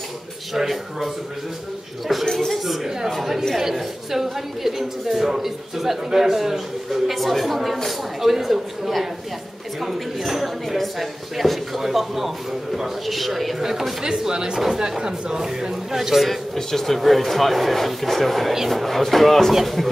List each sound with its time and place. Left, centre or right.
0.6 s a woman's voice: centre
13.6 s a woman's voice: centre
14.0 s speech: right
16.0 s a woman's voice: centre
16.5 s speech: centre